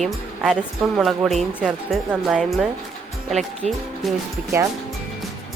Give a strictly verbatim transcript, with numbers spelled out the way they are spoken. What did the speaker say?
അര സ്പൂൺ മുളക് പൊടിയും ചേർത്ത് നന്നായൊന്ന് ഇളക്കി യോജിപ്പിക്കാം.